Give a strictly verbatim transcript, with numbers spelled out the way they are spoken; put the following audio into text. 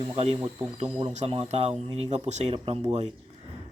Makalimot pong tumulong sa mga taong hinigapos sa hirap ng buhay.